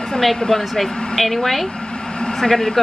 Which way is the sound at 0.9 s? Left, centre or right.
Left.